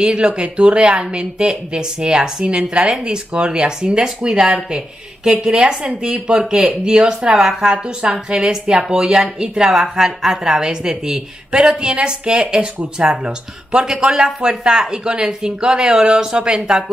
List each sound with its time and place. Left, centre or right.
0.0 s speech: right
7.7 s a woman's voice: right
13.8 s speech: centre